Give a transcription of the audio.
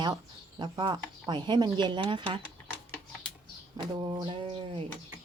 แล้วก็ปล่อยให้มันเย็นแล้วนะคะ มาดูเลย